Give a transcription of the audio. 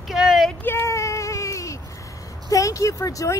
Good, yay! Thank you for joining.